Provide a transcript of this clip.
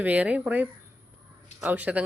വേറെ കുറേ ഔഷധങ്ങൾ.